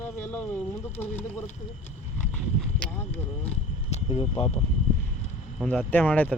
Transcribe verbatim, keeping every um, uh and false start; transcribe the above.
ಎಲ್ಲ ಮುಂದಕ್ಕೆ ಹೋದ್ರೆ ಹಿಂದಕ್ಕೆ ಬರುತ್ತೆ ಯಾಕೆ ಗುರು? ಇದು ಪಾಪ ಒಂದು ಹತ್ಯೆ ಮಾಡೈತೆ.